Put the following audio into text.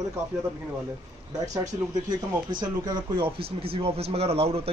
काफ़ी ज़्यादा बिकने वाले हैं। बैक साइड से लुक देखिए, एकदम ऑफिशियल लुक है। अगर कोई ऑफिस में, किसी भी ऑफिस में अगर अलाउड होता है।